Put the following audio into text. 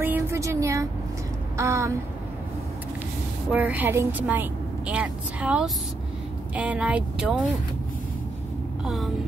In Virginia. We're heading to my aunt's house, and I don't